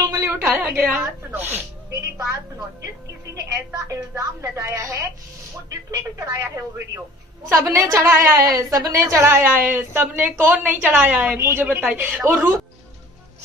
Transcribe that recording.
उंगली उठाया गया है। मेरी बात सुनो, जिस किसी ने ऐसा इल्जाम लगाया है वो जिसने भी चलाया है वो वीडियो सबने चढ़ाया है, सबने चढ़ाया है, सबने, कौन नहीं चढ़ाया है मुझे बताइए। और रूप।